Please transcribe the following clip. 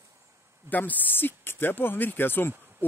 De sikter på, virker det som,